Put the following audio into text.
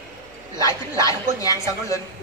Lại chính lại không có nhang sao nó linh.